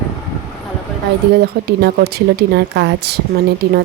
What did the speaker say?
ভালো করে। আর এদিকে দেখো টিনা করছিল টিনার কাজ, মানে টিনা।